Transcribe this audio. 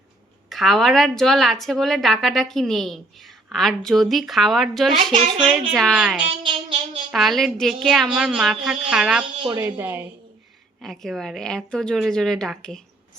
খাওয়ার আর জল আছে বলে ডাকাডাকি নেই, আর যদি খাওয়ার জল শেষ হয়ে যায় তাহলে ডেকে আমার মাথা খারাপ করে দেয় একেবারে, এত জোরে জোরে ডাকে।